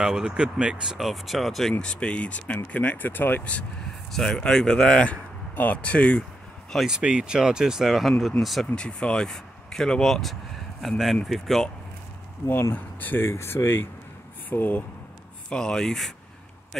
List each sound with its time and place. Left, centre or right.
0.0 s speech: centre
4.1 s speech: centre
6.9 s speech: centre
8.7 s speech: centre
12.4 s speech: left
12.7 s speech: left
15.5 s speech: centre